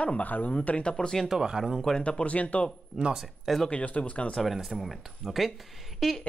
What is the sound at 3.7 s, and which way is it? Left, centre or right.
Speech, left.